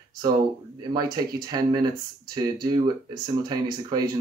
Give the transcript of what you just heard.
So it might take you 10 minutes to do a simultaneous equation.